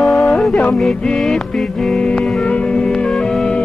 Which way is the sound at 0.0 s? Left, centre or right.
Centre.